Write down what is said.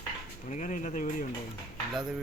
പുള്ളിക്കാരൻ ഇല്ലാത്ത വീഡിയോ ഉണ്ടോ? ഇല്ലാത്ത.